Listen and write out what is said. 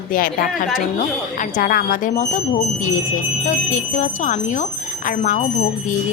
দেখার জন্য, আর যারা আমাদের মতো ভোগ দিয়েছে। তো দেখতে পাচ্ছ আমিও আর মাও ভোগ দিয়ে।